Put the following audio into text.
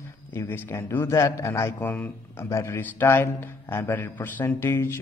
You guys can do that, and icon, battery style and battery percentage.